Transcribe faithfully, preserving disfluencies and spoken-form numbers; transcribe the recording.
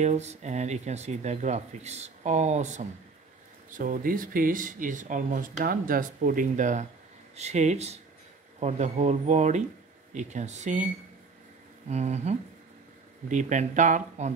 And you can see the graphics, awesome. So this fish is almost done, just putting the shades for the whole body. You can see mm-hmm, deep and dark on.